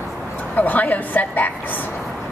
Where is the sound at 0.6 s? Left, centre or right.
Left.